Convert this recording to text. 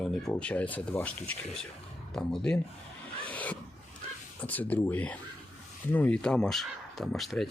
Вони, виходить, два штучки. Ось. Там один, а це другий. Ну і там аж третій.